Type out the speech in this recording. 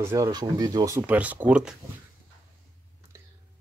Iarăși un video super scurt.